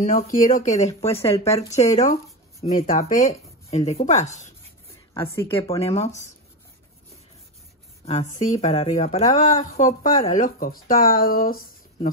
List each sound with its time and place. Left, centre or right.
0.0 s a woman's voice: left
5.1 s a woman's voice: centre
8.0 s a woman's voice: left